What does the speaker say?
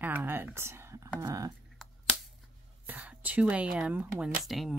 at 2 a.m. Wednesday.